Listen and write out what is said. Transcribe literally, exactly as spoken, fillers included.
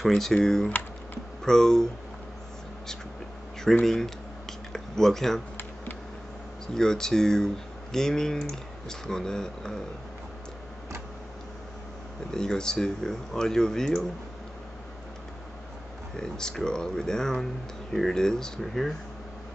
twenty-two Pro streaming webcam. So you go to gaming, just click on that, uh, and then you go to audio video, and you scroll all the way down. Here it is, right here.